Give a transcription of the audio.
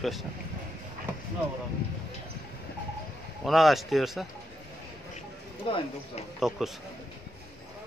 Buna var abi. Ona kaç diyorsa? Bu da aynı 9 abi. 9.